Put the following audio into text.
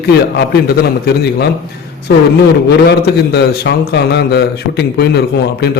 அப்படின்றத நம்ம தெரிஞ்சுக்கலாம். ஸோ இன்னும் ஒரு வாரத்துக்கு இந்த ஷாங்கான அந்த ஷூட்டிங் போயின்னு இருக்கும் அப்படின்ற.